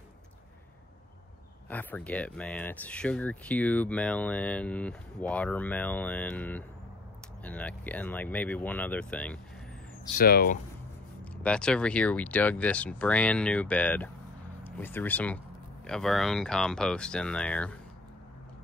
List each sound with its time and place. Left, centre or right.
1.7 s speech: centre
10.1 s speech: left
11.4 s speech: centre